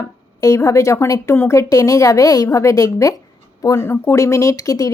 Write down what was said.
এইভাবে যখন একটু মুখে টেনে যাবে, এইভাবে দেখবে 20 মিনিট কি 30।